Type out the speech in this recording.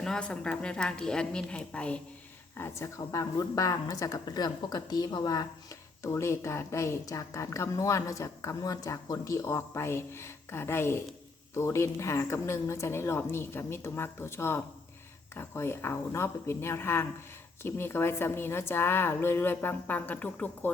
เนาะสำหรับแนวทางที่แอดมินให้ไป อาจจะเขาบ้างรุดบ้างเนาะจากกับเป็นเรื่องปกติเพราะว่าตัวเลขก็ได้จากการคำนวณเนาะจากคำนวณจากผลที่ออกไปก็ได้ตัวเด่นหากับหนึ่งเนาะจะในรอบนี้ก็มีตัวมักตัวชอบ ก็ค่อยเอาเนาะไปเป็นแนวทาง คลิปนี้ก็ไว้ซ้ำนี้เนาะจ้ารวยๆปังๆกันทุกๆคน